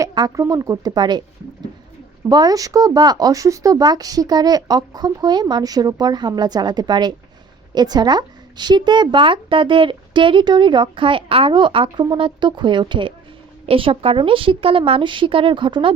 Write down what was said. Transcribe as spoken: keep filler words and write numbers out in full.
আক্রমণ করতে পারে। বয়স্ক বা অসুস্থ বাঘ শিকারে অক্ষম হয়ে মানুষের ওপর হামলা চালাতে পারে। এছাড়া শীতে বাঘ তাদের টেরিটরি রক্ষায় আরও আক্রমণাত্মক হয়ে ওঠে। এসব কারণে শীতকালে মানুষ শিকারের ঘটনা।